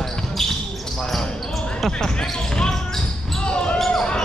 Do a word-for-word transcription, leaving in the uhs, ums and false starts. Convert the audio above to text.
In my eyes.